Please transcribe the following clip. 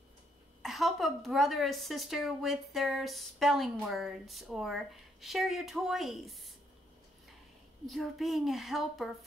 Help a brother or sister with their spelling words or share your toys. You're being a helper.